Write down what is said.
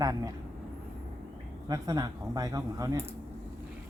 รันเนี่ย ลักษณะของใบของเขาเนี่ย